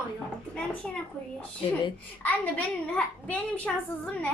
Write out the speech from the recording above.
Ben şuna koyuyorum. Evet. Anne, benim şanssızlığım ne?